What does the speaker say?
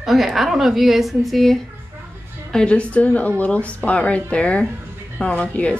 Okay, I don't know if you guys can see. I just did a little spot right there. I don't know if you guys